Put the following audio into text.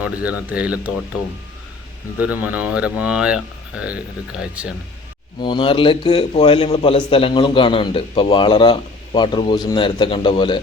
ചേർന്ന തേയിലത്തോട്ടവും എന്തൊരു മനോഹരമായ ഒരു കാഴ്ചയാണ്. മൂന്നാറിലേക്ക് പോയാൽ നമ്മൾ പല സ്ഥലങ്ങളും കാണാനുണ്ട്. ഇപ്പോൾ വാളറ വാട്ടർ ഫോൾസും നേരത്തെ കണ്ട പോലെ.